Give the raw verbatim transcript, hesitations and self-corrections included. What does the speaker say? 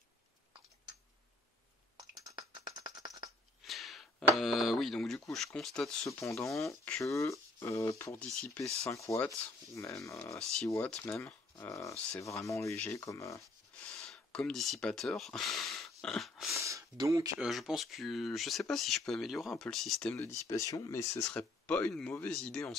Euh, oui, donc du coup, je constate cependant que euh, pour dissiper cinq watts, ou même euh, six watts même, euh, c'est vraiment léger comme, euh, comme dissipateur. Donc euh, je pense que, je sais pas si je peux améliorer un peu le système de dissipation, mais ce serait pas une mauvaise idée en